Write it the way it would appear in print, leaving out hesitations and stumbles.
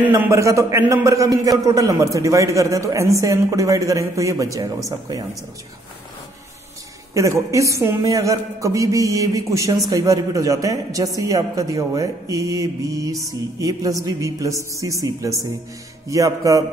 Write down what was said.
Number का, तो N number का मीन क्या, टोटल नंबर से डिवाइड करते हैं, तो एन से एन को डिवाइड करेंगे तो ये बच जाएगा, बस आपका ये आंसर हो जाएगा। ये देखो इस फॉर्म में अगर कभी भी ये भी क्वेश्चंस कई बार रिपीट हो जाते हैं, जैसे ये आपका दिया हुआ है A B C, A plus B, B plus C, C plus A, ये आपका।